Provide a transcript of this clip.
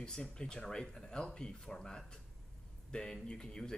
You simply generate an LP format, then you can use